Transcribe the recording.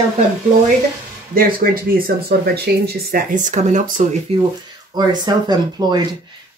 Self-employed, there's going to be some sort of a changes that is coming up. So if you are self-employed,